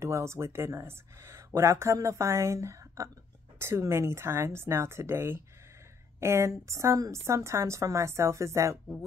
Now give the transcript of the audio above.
Dwells within us. What I've come to find too many times now today, and sometimes for myself, is that